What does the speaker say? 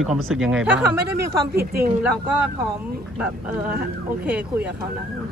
มีความรู้สึกยังไงบ้าง ถ้าเขาไม่ได้มีความผิดจริง เราก็พร้อมแบบโอเคคุยกับเขานะ